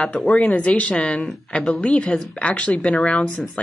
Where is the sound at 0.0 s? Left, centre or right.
Centre.